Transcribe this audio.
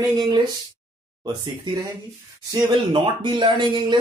English, वह सीखती रहेगी। She will not be learning English.